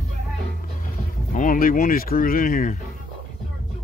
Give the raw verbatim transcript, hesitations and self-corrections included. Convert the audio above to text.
I wanna leave one of these screws in here.